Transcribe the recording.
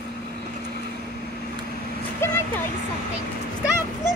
Can I tell you something? Stop.